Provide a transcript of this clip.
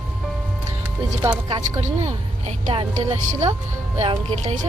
ওই যে বাবা কাজ করে না, একটা আঙ্কেল আসছিল, ওই আঙ্কেলটা এসে।